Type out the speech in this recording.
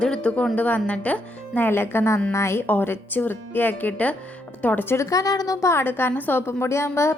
അതെടുത്ത് കൊണ്ട് വന്നിട്ട് നിലമൊക്കെ നന്നായി ഉരച്ച് വൃത്തിയാക്കിയിട്ട് തുടച്ചെടുക്കാനായിരുന്നു പാട്. കാരണം സോപ്പും പൊടിയാകുമ്പോൾ.